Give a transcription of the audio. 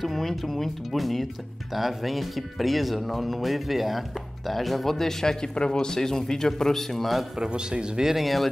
Muito, muito bonita, tá? Vem aqui presa no EVA, tá? Já vou deixar aqui para vocês um vídeo aproximado para vocês verem ela.